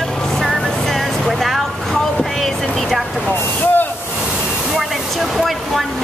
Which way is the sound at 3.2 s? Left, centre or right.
Left.